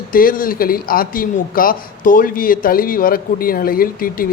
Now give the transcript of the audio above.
தேர்தல்களில் அதிமுக தோல்வியை தழுவி வரக்கூடிய நிலையில் டிடிவி.